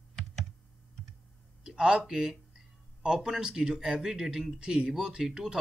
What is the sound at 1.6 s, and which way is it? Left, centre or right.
Speech, centre.